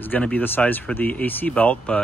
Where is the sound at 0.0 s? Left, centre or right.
Centre.